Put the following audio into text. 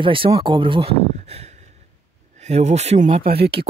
Vai ser uma cobra, eu vou filmar pra ver que.